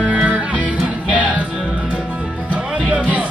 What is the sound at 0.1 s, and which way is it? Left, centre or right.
Music, right.